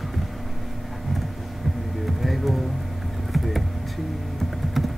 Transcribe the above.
We do enable config T.